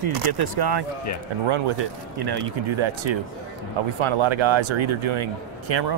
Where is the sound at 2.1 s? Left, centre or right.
Right.